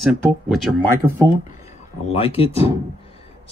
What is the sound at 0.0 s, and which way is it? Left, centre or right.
Speech, centre.